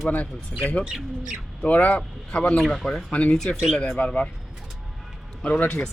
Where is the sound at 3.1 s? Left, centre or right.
Left.